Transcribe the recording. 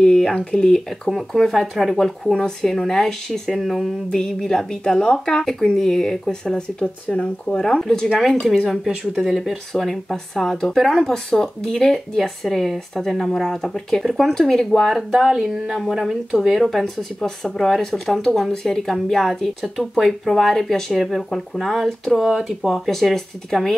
Anche lì come fai a trovare qualcuno se non esci, se non vivi la vita loca? E quindi questa è la situazione ancora. Logicamente mi sono piaciute delle persone in passato, però non posso dire di essere stata innamorata, perché per quanto mi riguarda l'innamoramento vero penso si possa provare soltanto quando si è ricambiati. Cioè tu puoi provare piacere per qualcun altro, ti può piacere esteticamente,